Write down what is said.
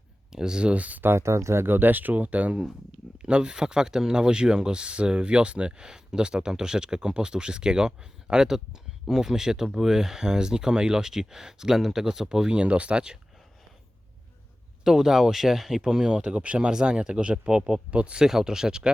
Z tego deszczu, no fakt faktem nawoziłem go z wiosny, dostał tam troszeczkę kompostu wszystkiego, ale to mówmy się, to były znikome ilości względem tego, co powinien dostać. To udało się i pomimo tego przemarzania, tego, że podsychał troszeczkę,